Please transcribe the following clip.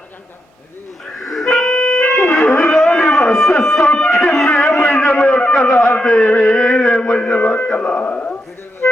నివాస సౌఖ్యం ఏమయ్యలో కదా దేవి, ఏమయ్యలో కదా.